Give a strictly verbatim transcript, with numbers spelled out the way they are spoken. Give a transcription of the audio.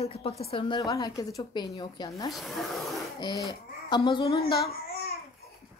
Kapak tasarımları var. Herkes de çok beğeniyor okuyanlar. Ee, Amazon'un da